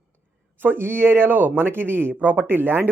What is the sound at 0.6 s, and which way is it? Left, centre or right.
Speech, right.